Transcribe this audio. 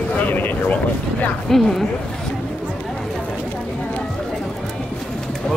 You gonna get your wallet? Mm-hmm.